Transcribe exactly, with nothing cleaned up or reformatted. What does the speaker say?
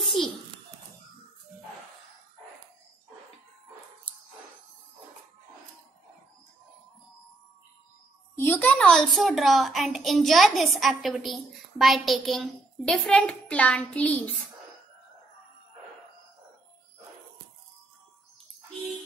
C. You can also draw and enjoy this activity by taking different plant leaves.